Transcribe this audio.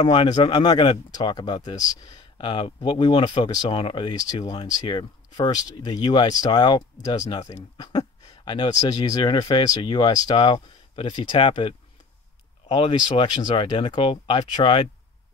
Line is I'm not going to talk about this. What we want to focus on are these two lines here. First, the UIStyle does nothing. I know it says user interface or UI style, but if you tap it, all of these selections are identical. I've tried.